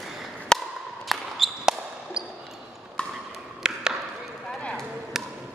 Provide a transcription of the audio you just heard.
Three side out.